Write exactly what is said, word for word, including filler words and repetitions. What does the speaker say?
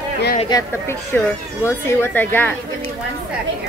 Yeah, I got the picture. We'll see what I got. Give me one second.